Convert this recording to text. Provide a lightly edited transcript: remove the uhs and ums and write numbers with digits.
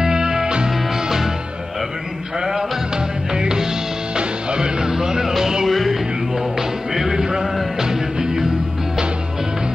I've been traveling night and day. I've been running all the way, Lord, baby, trying to get to you.